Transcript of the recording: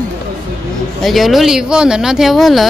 Lawv yuav lub li voj ntawm no thiab lawm.